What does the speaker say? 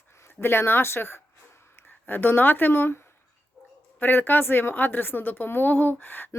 Для наших донатимо, переказуємо адресну допомогу.